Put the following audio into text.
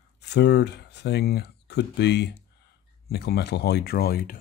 Third thing could be nickel metal hydride.